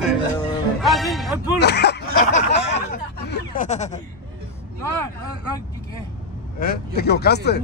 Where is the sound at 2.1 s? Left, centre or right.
Centre.